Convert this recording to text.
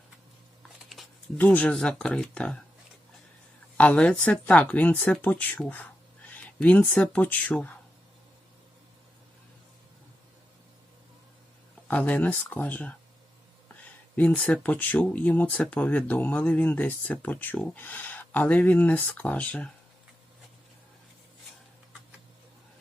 Дуже закрита. Але це так, він це почув. Він це почув. Але не скаже. Він це почув, йому це повідомили, він десь це почув, але він не скаже.